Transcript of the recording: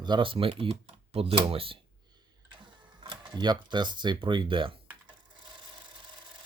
Зараз ми і подивимось, як тест цей пройде.